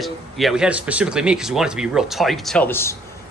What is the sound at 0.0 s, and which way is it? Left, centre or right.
Speech, centre.